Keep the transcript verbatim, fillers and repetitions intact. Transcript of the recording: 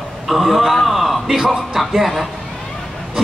วงเดียวกัน นี่เขาจับแยกแล้ว